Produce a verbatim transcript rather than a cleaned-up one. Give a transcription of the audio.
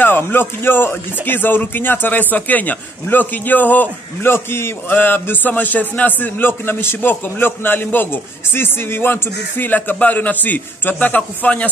Mloki Joho, sikiza Uhuru Kenyatta rais wa Kenya, Mloki Joho, Mloki uh, Abdulswamad Shariff Nassir, Mloki na Mishiboko, Mloki na Ali Mbogo. Sisi we want to be free like a bird on a tree. Tunataka kufanya.